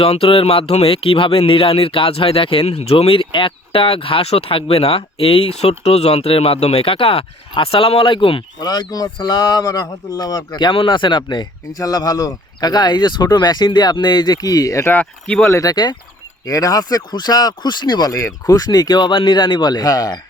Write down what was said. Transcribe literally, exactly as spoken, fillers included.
যন্ত্রের মাধ্যমে কিভাবে নিড়ানির কাজ হয় দেখেন, জমির একটা ঘাসও থাকবে না এই ছোট্ট যন্ত্রের মাধ্যমে। কাকা আসসালামু আলাইকুম। ওয়ালাইকুম আসসালাম রহমতুল্লাহ বারকাত। কেমন আছেন আপনি? ইনশাল্লাহ ভালো। কাকা, এই যে ছোট মেশিন দিয়ে আপনি এই যে কি এটা কি বলে এটাকে? এটা হচ্ছে খুসা, খুশনি বলে এর। খুশনি, কেউ আবার নিড়ানি বলে। হ্যাঁ।